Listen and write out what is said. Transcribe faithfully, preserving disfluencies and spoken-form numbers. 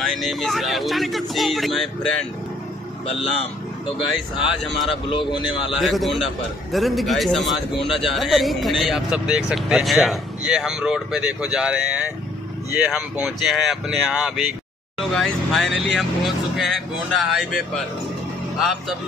My name is Rahul, she is my friend Balram. तो guys आज हमारा blog होने वाला है गोंडा पर। गाइस हम आज गोंडा जा रहे हैं घूमने, आप सब देख सकते हैं। ये हम रोड पे देखो जा रहे हैं, ये हम पहुंचे हैं अपने यहाँ अभी। तो गाइस फाइनली हम पहुंच चुके हैं गोंडा हाईवे पर। आप सब।